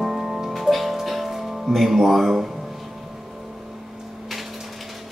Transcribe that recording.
Meanwhile.